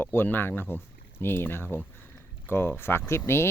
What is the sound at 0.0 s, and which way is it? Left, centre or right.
Speech, left.